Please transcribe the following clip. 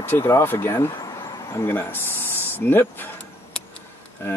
Take it off again. I'm gonna snip.